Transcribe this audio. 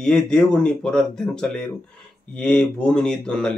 ఏ దేవుణ్ణి పునరుద్ధరించలేరు, ఏ భూమిని దున్నలేరు.